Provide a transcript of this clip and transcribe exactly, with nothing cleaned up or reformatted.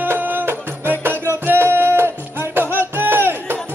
Baik.